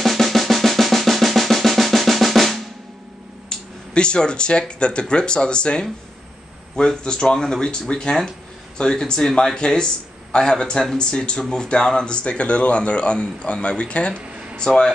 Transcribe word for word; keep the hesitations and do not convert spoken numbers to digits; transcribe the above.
Be sure to check that the grips are the same with the strong and the weak, weak hand. So you can see in my case, I have a tendency to move down on the stick a little on the on, on my weak hand. So I